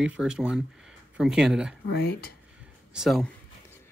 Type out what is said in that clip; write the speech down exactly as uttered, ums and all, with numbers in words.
First one from Canada. Right. So.